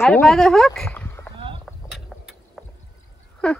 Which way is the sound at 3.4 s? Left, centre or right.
Centre.